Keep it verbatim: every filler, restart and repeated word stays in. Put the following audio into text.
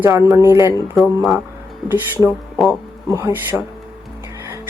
জন্ম নিলেন ব্রহ্মা, বিষ্ণু ও মহেশ্বর।